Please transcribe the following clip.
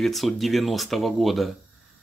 1990 года.